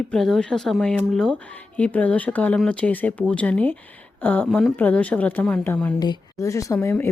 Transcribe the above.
ఈ ప్రదోష సమయంలో, ఈ ప్రదోష కాలంలో చేసే పూజని మనం ప్రదోష వ్రతం అంటామండి. ప్రదోష సమయం.